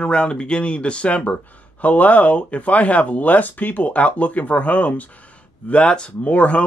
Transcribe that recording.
Around the beginning of December. Hello, if I have less people out looking for homes, that's more home.